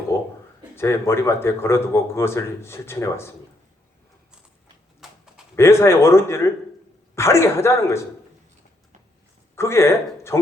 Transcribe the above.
제 머리맡에 걸어두고 그것을 실천해 왔습니다. 매사에 옳은지를 바르게 하자는 것입니다. 그게.